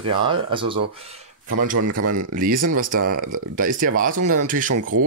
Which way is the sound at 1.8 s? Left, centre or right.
Right.